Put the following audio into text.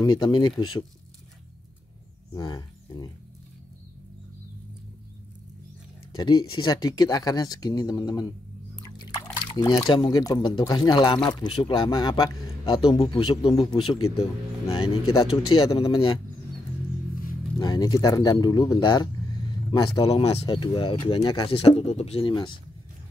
Hitam ini busuk. Nah, ini. Jadi sisa dikit akarnya segini teman-teman. Ini aja mungkin pembentukannya lama, busuk lama, apa tumbuh busuk, tumbuh busuk gitu. Nah, ini kita cuci ya teman-teman ya. Nah, ini kita rendam dulu bentar. Mas, tolong Mas, H2O2 nya kasih satu tutup sini Mas.